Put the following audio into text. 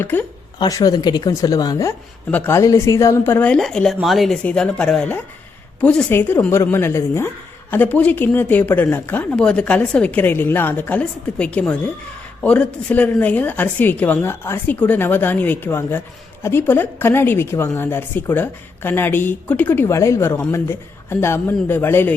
ஆசீர்வாதம் கிடைக்கும்னு சொல்லுவாங்க. நம்ம காலையில் செய்தாலும் பரவாயில்ல, இல்லை மாலையில் செய்தாலும் பரவாயில்ல, பூஜை செய்து ரொம்ப ரொம்ப நல்லதுங்க. அந்த பூஜைக்கு என்ன தேவைப்படும்னாக்கா, நம்ம அந்த கலசம் வைக்கிறோம் இல்லைங்களா, அந்த கலசத்துக்கு வைக்கும் போது ஒரு சிலர் அரிசி வைக்குவாங்க, அரிசி கூட நவதானி வைக்குவாங்க. அதே போல் கண்ணாடி வைக்குவாங்க. அந்த அரிசி கூட கண்ணாடி, குட்டி குட்டி வளையல் வரும் அம்மன், அந்த அம்மனோட வளையல்.